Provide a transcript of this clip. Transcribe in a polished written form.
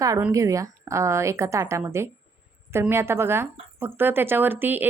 काढून घेऊया एका ताटामध्ये. तर मी आता बघा फक्त त्याच्यावरती.